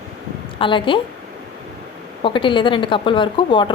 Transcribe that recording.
అలాగే 1 లేదా 2 కప్పుల వరకు వాటర్.